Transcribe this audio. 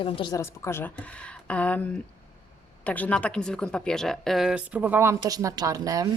Ja Wam też zaraz pokażę. Także na takim zwykłym papierze. Spróbowałam też na czarnym.